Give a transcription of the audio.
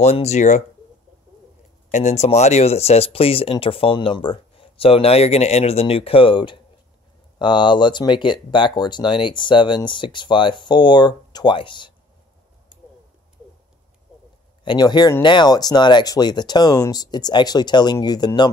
10, and then some audio that says, please enter phone number. So now you're going to enter the new code. Let's make it backwards, 987654 twice. And you'll hear now it's not actually the tones, it's actually telling you the number.